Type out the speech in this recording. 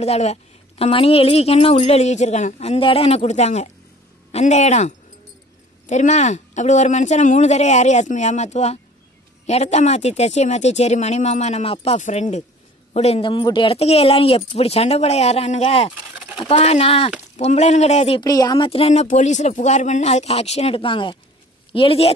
கொடுத்தாளுவ. நான் மணியை எழுதிக்கணும்னா உள்ளே எழுதி வச்சுருக்கானு. அந்த இடம் எனக்கு கொடுத்தாங்க. அந்த இடம் தெரியுமா? அப்படி ஒரு மனுஷனை 3 தடவை யாரும் ஏமாற்றுவா? இடத்த மாற்றி திசையை மாற்றி. சரி மணி மாமா நம்ம அப்பா ஃப்ரெண்டு விடு, இந்த மும்புட்டு இடத்துக்கு எல்லாரும் எப்படி சண்டை போட யாரானுங்க? அப்பா நான் பொம்பளைன்னு கிடையாது, இப்படி ஏமாத்தினா போலீஸில் புகார் பண்ணால் அதுக்கு ஆக்ஷன் எடுப்பாங்க. எழுதியே.